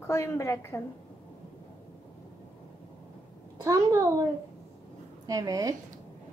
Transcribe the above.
Koyun bırakın. Tam da olur. Evet.